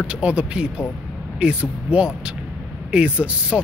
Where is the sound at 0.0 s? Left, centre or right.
Centre.